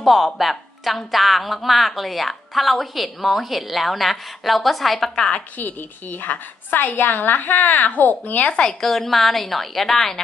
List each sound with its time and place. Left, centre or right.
0.0 s a woman's voice: centre
5.6 s a woman's voice: left
8.5 s speech: left
8.8 s a woman's voice: centre